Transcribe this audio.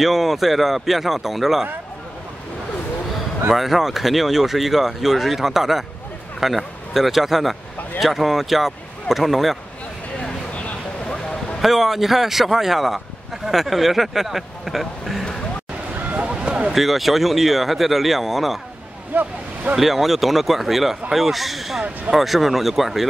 经在这边上等着了，晚上肯定又是一场大战。看着，在这加餐呢，加补充能量。还有啊，你还设法一下子，没事。这个小兄弟还在这练网呢，练网就等着灌水了，还有20分钟就灌水了。